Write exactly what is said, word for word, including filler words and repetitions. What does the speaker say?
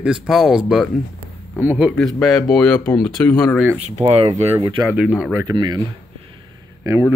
This pause button. I'm gonna hook this bad boy up on the two hundred amp supply over there, which I do not recommend. And we're